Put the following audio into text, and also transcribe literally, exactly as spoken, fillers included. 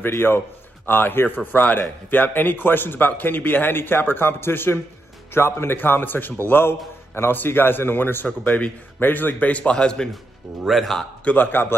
Video uh, here for Friday. If you have any questions about can you be a handicapper competition, drop them in the comment section below, and I'll see you guys in the winner's circle, baby. Major League Baseball has been red hot. Good luck. God bless.